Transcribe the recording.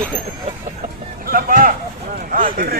ಇಲ್ಲಪ್ಪ.